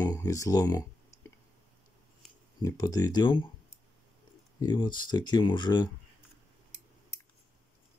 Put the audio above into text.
Излому не подойдем. И вот с таким уже.